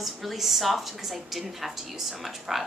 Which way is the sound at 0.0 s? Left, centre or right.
Centre.